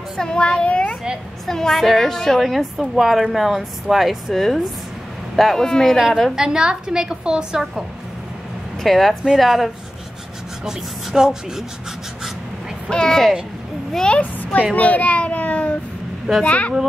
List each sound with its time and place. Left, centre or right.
0.2 s speech: centre
1.5 s a woman's voice: centre
6.3 s a woman's voice: centre
8.8 s speech: centre
10.6 s a woman's voice: centre
12.9 s a woman's voice: centre
14.2 s a child's voice: left